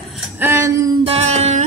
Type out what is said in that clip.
And